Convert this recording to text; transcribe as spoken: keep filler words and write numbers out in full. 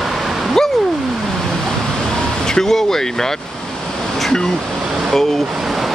Woo! two oh eight, not two oh.